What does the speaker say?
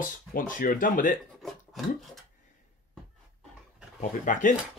Once you're done with it, pop it back in.